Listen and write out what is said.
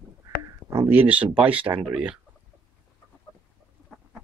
I'm the innocent bystander here.